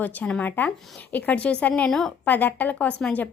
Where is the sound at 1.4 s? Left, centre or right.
Left.